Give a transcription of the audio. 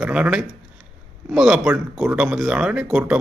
करणार नाहीत. मग आपण कोर्टामध्ये जाणार नाही. कोर्टा.